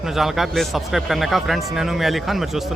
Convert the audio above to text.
Channel का please subscribe करने का. ఫ్రెండ్స్, నేను మీ అలీ ఖాన్, మీరు చూస్తున్నారు.